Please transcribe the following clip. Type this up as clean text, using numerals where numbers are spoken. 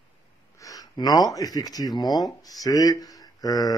Non, effectivement, c'est